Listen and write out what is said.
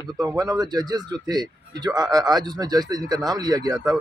बताऊँ, one of the जजेस जो थे, जो आज उसमें जज थे जिनका नाम लिया गया था।